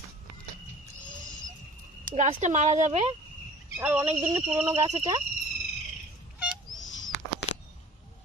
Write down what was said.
গাছটা মারা যাবে, আর অনেক দিনের পুরনো গাছ এটা।